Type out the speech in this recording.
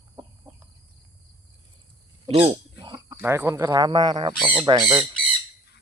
ลูก หลายคนก็ถามมานะครับผมก็แบ่งไป